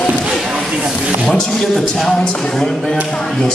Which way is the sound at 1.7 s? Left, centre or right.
Centre.